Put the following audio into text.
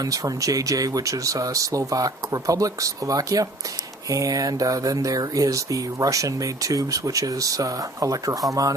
One's from JJ, which is Slovak Republic, Slovakia. And then there is the Russian-made tubes, which is Electro-Harmonix.